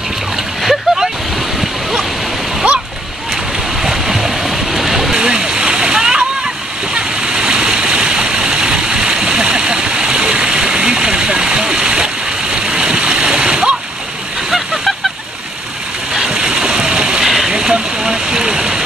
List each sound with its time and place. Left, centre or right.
0.6 s splash: centre
1.6 s waterfall: centre
3.5 s stream: centre
14.5 s goose: centre
16.3 s water: centre
17.2 s stream: centre